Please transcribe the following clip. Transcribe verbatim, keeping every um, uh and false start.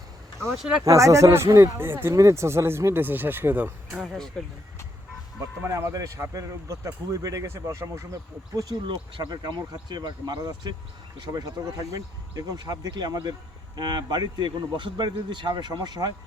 আমার সাথে হ্যাঁ, ছচল্লিশ মিনিট, তিন মিনিট ছচল্লিশ মিনিট এসে শেষ করে দাও। হ্যাঁ, শেষ করে দাও। বর্তমানে আমাদের এই সাপের উদ্ভবটা খুবই বেড়ে গেছে। বর্ষা মৌসুমে প্রচুর লোক সাপের কামড় খাচ্ছে বা মারা যাচ্ছে। তো সবাই সতর্ক থাকবেন। এরকম সাপ দেখলে আমাদের বাড়িতে, কোনো বসত বাড়িতে যদি সাপের সমস্যা হয়।